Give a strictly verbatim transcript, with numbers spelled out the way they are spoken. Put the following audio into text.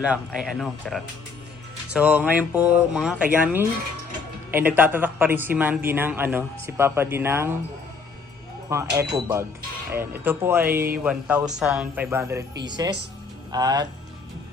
Lang ay ano, charot. So ngayon po mga kayami ay nagtatatak pa rin si Mandy ng ano, si Papa din ng mga eco bag. Ayan, ito po ay one thousand five hundred pieces at